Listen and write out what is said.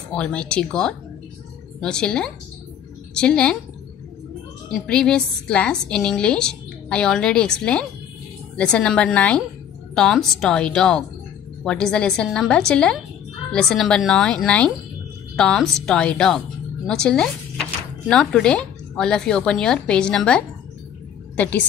Almighty God. No children? Children, in previous class in English, I already explained lesson number 9, Tom's Toy Dog. What is the lesson number, children? Lesson number 9, Tom's Toy Dog. No children? Now today, all of you open your page number 37.